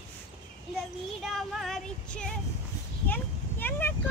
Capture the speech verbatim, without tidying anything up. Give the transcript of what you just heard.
இந்த வீடா மாறிச்சு. என்- எனக்கு.